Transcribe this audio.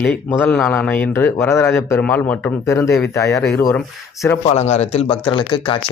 முதல் நாளான இன்று வரதராஜ பெருமாள் மற்றும் பெருந்தேவி தாயார் இருவரும் சிறப்பு அலங்காரத்தில் பக்தர்களுக்கு காட்சி.